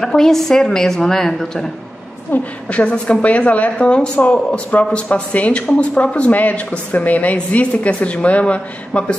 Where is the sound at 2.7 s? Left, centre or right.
Left.